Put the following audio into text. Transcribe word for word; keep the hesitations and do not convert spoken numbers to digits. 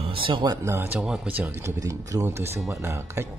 Chào các bạn, chào các bạn quay trở lại kênh Máy Tính. Video tôi sẽ bạn là cách.